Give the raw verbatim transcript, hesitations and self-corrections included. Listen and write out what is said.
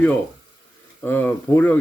어, 보령.